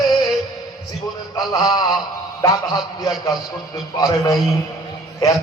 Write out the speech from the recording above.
জীবনে তালহা ডান হাত দিয়া কাজ করতে পারে নাই।